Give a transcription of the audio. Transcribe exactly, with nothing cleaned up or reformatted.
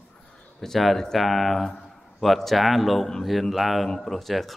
បចារិកាវត្តចាលោកមិនហ៊ានឡើងព្រោះចេះ។